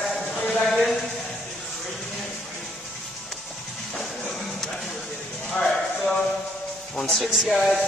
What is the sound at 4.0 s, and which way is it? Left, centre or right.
Music, centre.